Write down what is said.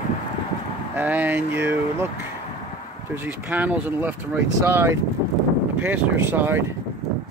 And you look, there's these panels on the left and right side. On the passenger side,